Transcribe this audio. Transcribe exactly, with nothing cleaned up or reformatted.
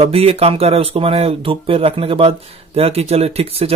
अभी ये काम कर रहा है, उसको मैंने धूप पे रखने के बाद देखा कि चले ठीक से।